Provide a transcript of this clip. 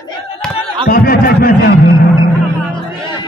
काफी अच्छा स्मैश यहाँ पर।